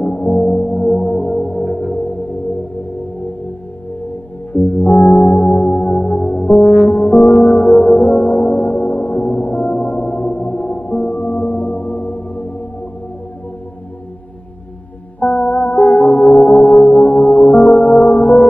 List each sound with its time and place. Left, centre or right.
0.0 s music: left
4.5 s singing bowl: left
15.1 s music: left